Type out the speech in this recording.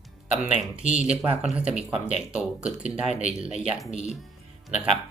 ตำแหน่งที่เรียกว่าค่อนข้างจะมีความใหญ่โตเกิดขึ้นได้ในระยะนี้ นะครับ